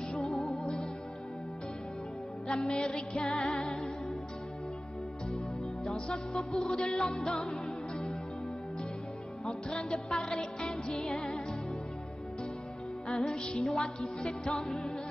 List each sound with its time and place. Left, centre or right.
0.1 s music: centre
2.4 s music: centre
3.3 s music: centre
5.9 s music: centre
6.5 s music: centre
6.9 s music: centre
7.3 s music: centre
10.0 s music: centre
13.1 s music: centre